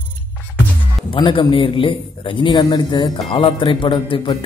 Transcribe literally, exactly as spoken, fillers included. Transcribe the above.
வணக்கம் நேயர்களே, ரஜினிகாந்த் நடித்த காலா திரைப்படத்தை பற்றி.